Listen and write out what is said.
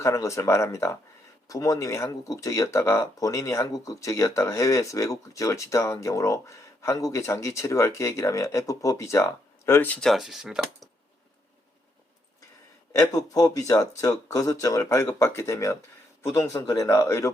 하는 것을 말합니다. 부모님이 한국 국적이었다가 본인이 한국 국적이었다가 해외에서 외국 국적을 취득한 경우로 한국에 장기 체류할 계획이라면 F4 비자를 신청할 수 있습니다. F4 비자, 즉 거소증을 발급받게 되면 부동산 거래나 의료